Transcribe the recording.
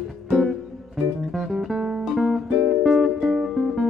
(no speech)